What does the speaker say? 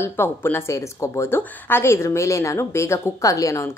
ಸ್ವಲ್ಪ ಉಪ್ಪನ್ನ ಸೇರಿಸ್ಕೋಬೋದು. ಹಾಗೆ ಇದ್ರ ಮೇಲೆ ನಾನು ಬೇಗ ಕುಕ್ ಆಗಲಿ ಅನ್ನೋ ಒಂದು